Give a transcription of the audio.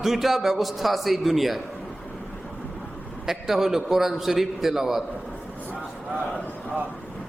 দুইটা ব্যবস্থা আছে এই দুনিয়ায়। একটা হলো কোরআন শরীফ তেলাওয়াত।